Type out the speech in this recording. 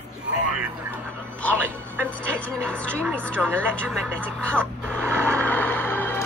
Polly! I'm detecting an extremely strong electromagnetic pulse.